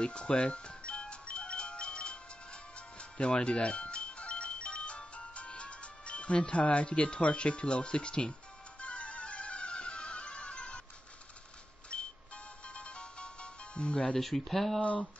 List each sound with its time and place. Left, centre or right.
0.0 s music: left
11.9 s music: left
14.1 s speech: centre